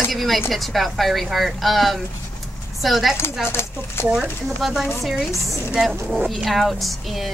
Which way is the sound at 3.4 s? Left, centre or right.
Left.